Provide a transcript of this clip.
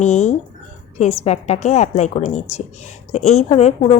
এই face প্যাকটাকে apply করে নিচ্ছি। তো এইভাবে পুরো।